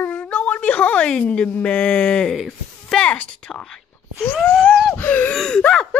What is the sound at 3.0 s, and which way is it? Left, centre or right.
Gasp, centre.